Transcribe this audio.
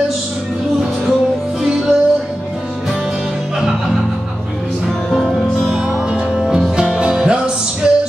Jeszcze krótką chwilę. Na świeżo.